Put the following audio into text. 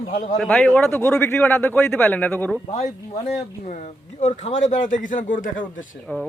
ভালো ভালো। ভাই ওরা তো গরু বিক্রি করে, আপনি কই দিতে পারলেন এত গরু? ভাই মানে ওর খামারে বেড়াতে গেছিলাম গরু দেখার উদ্দেশ্যে।